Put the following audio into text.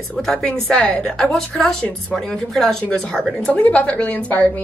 With that being said, I watched Kardashians this morning when Kim Kardashian goes to Harvard, and something about that really inspired me.